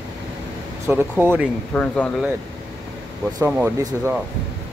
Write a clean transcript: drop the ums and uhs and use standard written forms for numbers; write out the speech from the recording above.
So the coding turns on the LED, but somehow this is off.